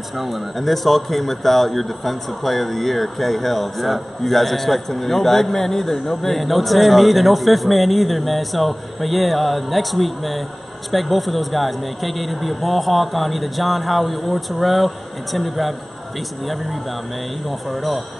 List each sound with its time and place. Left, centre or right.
0.2 s speech: centre
17.5 s speech: centre